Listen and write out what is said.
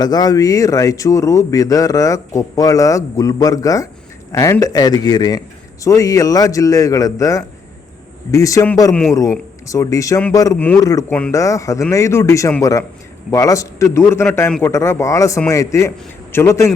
Belagavi, Raichur, Bidar, Koppal, Gulbarga and Yadgir. So ಈ ಎಲ್ಲ ಜಿಲ್ಲೆಗಳದ್ದು December 3, so December 3 ಹಿಡ್ಕೊಂಡು 15 December, ಭಾಳಷ್ಟು ದೂರ ತನಕ ಟೈಮ್ ಕೊಟ್ಟಾರ, ಭಾಳ ಸಮಯ ಐತಿ. ಚಲೋ.